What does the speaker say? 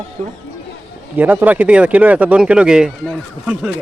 घे ना, तुला किती घ्यायचा? किलो याचा 2 किलो घे. नाही, 2 किलो.